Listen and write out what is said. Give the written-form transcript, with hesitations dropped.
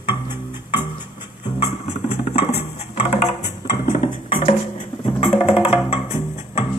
(no speech)